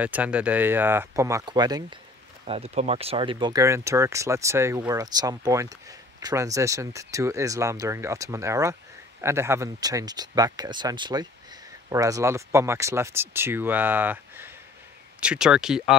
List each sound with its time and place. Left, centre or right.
0.0 s speech: centre